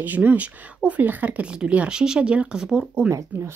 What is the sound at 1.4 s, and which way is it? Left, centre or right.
Speech, right.